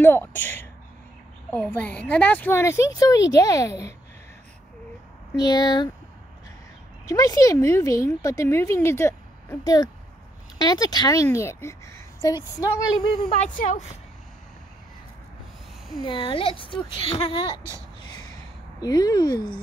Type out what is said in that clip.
Lot of ants. And that's one, I think it's already dead. Yeah. You might see it moving, but the moving is the ants are carrying it. So it's not really moving by itself. Now let's look at... Ooh.